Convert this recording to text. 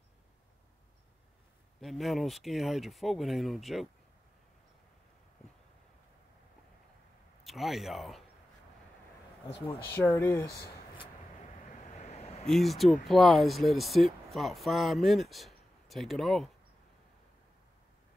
That Nanoskin hydrophobic ain't no joke. All right, y'all. I just want to share this. Easy to apply. Just let it sit for about 5 minutes. Take it off.